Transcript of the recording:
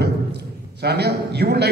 Sania, you would like